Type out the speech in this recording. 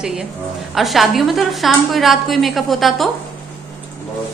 चाहिए। और शादियों में तो शाम को ही रात को ही मेकअप होता तो।